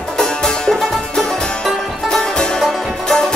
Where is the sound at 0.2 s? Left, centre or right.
Centre.